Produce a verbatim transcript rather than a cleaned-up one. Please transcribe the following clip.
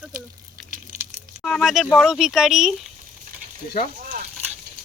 আমাদের বড় ভিখারি।